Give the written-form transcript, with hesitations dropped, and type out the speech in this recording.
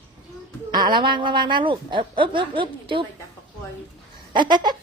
อ่ะระวังระวังนะลูกอึบอึบอึบอึบจุ๊บ จับปลาคอย